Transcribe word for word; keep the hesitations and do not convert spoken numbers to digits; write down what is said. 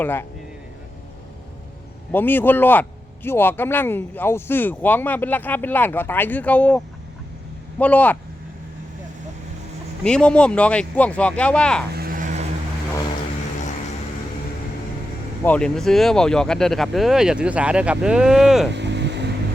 แหละ บ่มีคนรอดที่ออกกำลังเอาซื้อของมาเป็นราคาเป็นล้านก็ตายคือเก่า บ่รอด หนีม่อมๆดอกไอ้กวางศอกยาวว่า เว้าเล่นซื้อเว้าหยอกกันเด้อครับเด้ออย่าถือสาเด้อครับเด้อ